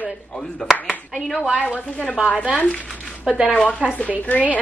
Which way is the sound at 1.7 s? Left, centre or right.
Left.